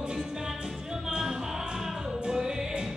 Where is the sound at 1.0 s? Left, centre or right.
Centre.